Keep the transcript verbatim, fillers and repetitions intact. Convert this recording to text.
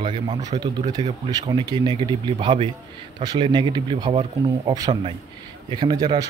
লাগে। মানুষ হয়তো দূরে থেকে পুলিশকে অনেকেই নেগেটিভলি ভাবে, আসলে নেগেটিভলি ভাবার কোনো অপশান নাই। এখানে যারা।